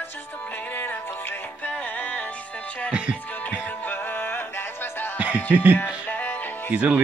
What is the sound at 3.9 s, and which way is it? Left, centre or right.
Music, left.